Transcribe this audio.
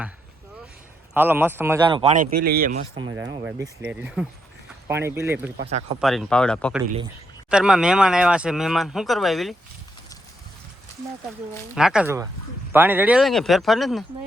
હાલો, મસ્ત મજાનું પાણી પી લઈએ, મસ્ત મજાનું ભાઈ બિસ્લેરી પાણી પી લઈએ, પછી પાછા ખપારીને પાવડા પકડી લઈએ. અત્યારમાં મહેમાન આવ્યા છે. મહેમાન શું કરવા આવેલી? નાકા જોવા. પાણી રેડી આવે કે ફેરફાર નથી ને?